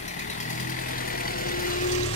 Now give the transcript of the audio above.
(no speech)